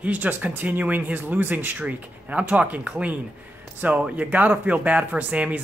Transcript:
He's just continuing his losing streak, and I'm talking clean. So you gotta feel bad for Sami.